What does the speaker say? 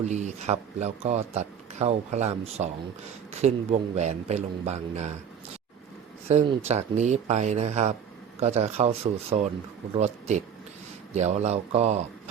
รีครับ แล้วก็ตัดเข้าพระราม2ขึ้นวงแหวนไปลงบางนา ซึ่งจากนี้ไปนะครับ ก็จะเข้าสู่โซนรถติด เดี๋ยวเราก็